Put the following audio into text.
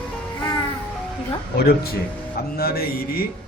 아, 이거? 어렵지? 앞날의 일이.